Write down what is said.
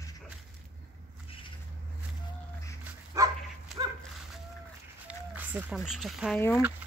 Psy tam szczekają.